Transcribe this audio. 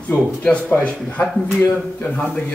So, das Beispiel hatten wir. Dann haben wir